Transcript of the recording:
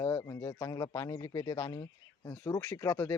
म्हणजे चांगलं पाणी बी पितात आणि सुरक्षित राहतं ते.